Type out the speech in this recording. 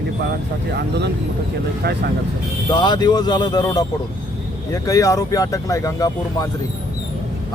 मेंढीपालनासाठी आंदोलन मोठं केलं, काय सांगाल सर? 10 दिवस झालं दरोडा पडून, एकही आरोपी अटक नाही. गंगापूर मांजरी.